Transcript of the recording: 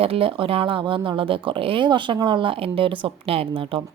ഒരാളാവുക എന്നുള്ളത് കുറേ വർഷങ്ങളുള്ള എന്റെ ഒരു സ്വപ്നമായിരുന്നു കേട്ടോ.